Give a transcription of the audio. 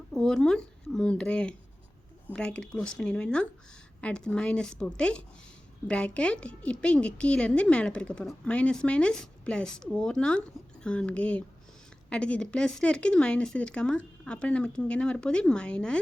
ஓர் மூணு மூன்று. Bracket close பண்ணிட வேண்டாம். அடுத்து மைனஸ் போட்டு ப்ராக்கெட். இப்போ இங்கே கீழேருந்து மேலே பெருக்க போகிறோம். Minus minus plus, ஓர் நான்கு நான்கு. அடுத்து இது ப்ளஸில் இருக்குது, இது மைனஸில் இருக்காமா? அப்புறம் நமக்கு இங்கே என்ன வரப்போகுது? மைனஸ்.